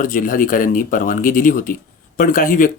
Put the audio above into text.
जिल्हाधिकाऱ्यांनी परवानगी दिली होती. पण काही व्यक्ती.